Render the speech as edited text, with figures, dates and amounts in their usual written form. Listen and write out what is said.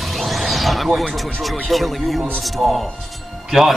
I'm going to enjoy killing you most of all. God.